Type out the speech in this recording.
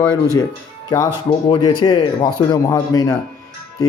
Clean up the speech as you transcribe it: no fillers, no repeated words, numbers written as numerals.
કહેવાયેલું છે કે આ શ્લોકો જે છે વાસુદેવ મહાત્મ્યના તે.